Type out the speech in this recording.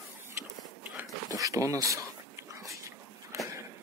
Это что у нас?